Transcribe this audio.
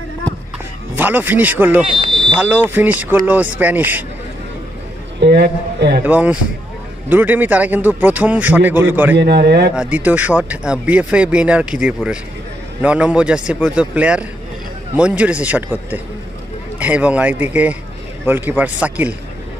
ভালো ফিনিশ করলো, ভালো ফিনিশ করলো স্প্যানিশ। 1-1। এবং দুটো টিমই তারা কিন্তু প্রথম শটে গোল করে। দ্বিতীয় shot BFA BNR খিদিরপুরের 9 নম্বর জার্সি পরিহিত প্লেয়ার মঞ্জুর এসে শট করতে, এবং আরেকদিকে গোলকিপার সাকিল।